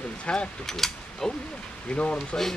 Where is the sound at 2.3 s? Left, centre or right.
Left.